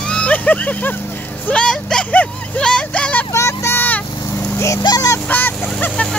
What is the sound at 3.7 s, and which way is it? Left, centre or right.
Vehicle, left.